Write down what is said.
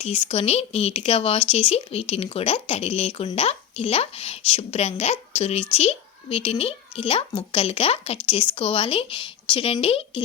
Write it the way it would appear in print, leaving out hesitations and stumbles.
తీసుకొని నీట్గా వాష్ చేసి వీటిని కూడా తడి లేకుండా ఇలా శుభ్రంగా తుడిచి వీటిని ఇలా ముక్కలుగా కట్ చేసుకోవాలి. చూడండి.